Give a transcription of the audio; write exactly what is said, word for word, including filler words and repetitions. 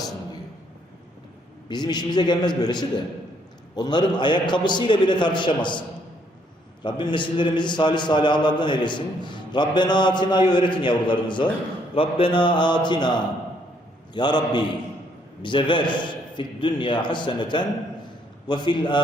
Diyor. Bizim işimize gelmez böylesi de. Onların ayakkabısıyla bile tartışamazsın. Rabbim nesillerimizi salih salihalardan eylesin. Rabbena atina'yı öğretin yavrularınıza. Rabbena atina. Ya Rabbi bize ver. Fid dünya haseneten ve fil.